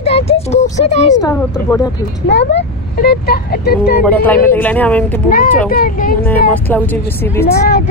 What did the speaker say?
That is crocodile. ବଢ଼ିଆ ଥିଲା। ବଢ଼ିଆ କ୍ଲାଇମେଟ୍ ହେଇଗଲାଣି, ଆମେ ଏମିତି ବୁଲୁଛୁ ଆଉ ମାନେ ମସ୍ତ ଲାଗୁଛି ସି ବିଚ୍।